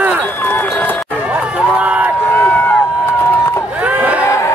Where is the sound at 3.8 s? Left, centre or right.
Right.